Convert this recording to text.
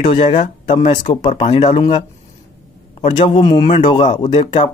हो जाएगा तब मैं इसके ऊपर पानी डालूंगा और जब वो मूवमेंट होगा वो देख के आप।